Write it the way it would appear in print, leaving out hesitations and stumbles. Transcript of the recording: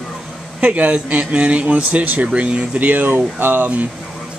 Hey guys, Antman816 here bringing you a video.